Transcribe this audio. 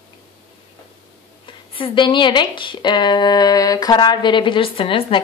Siz deneyerek karar verebilirsiniz ne